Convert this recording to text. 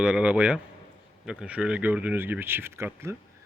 Arabaya. Bakın şöyle gördüğünüz gibi çift katlı.